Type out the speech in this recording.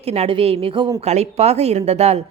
நடுவே மிகவும் களைப்பாக இருந்ததால்.